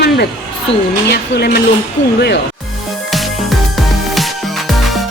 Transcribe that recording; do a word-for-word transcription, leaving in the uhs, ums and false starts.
มันแบบศูนย์เนี่ยคืออะไรมันรวมกุ้งด้วยเหรอ